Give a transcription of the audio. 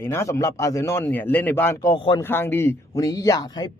นะสำหรับอาร์เซนอลเนี่ยเล่นในบ้านก็ค่อนข้างดี วันนี้อยากให้